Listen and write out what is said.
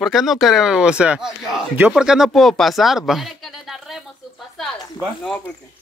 ¿Por qué no queremos? O sea, yo por qué no puedo pasar, va? ¿Quiere que le narremos su pasada? ¿Va? No, porque.